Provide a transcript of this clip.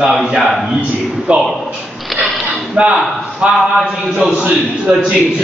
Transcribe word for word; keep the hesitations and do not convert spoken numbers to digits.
绍一下，理解就够了。那哈哈镜就是这个镜子。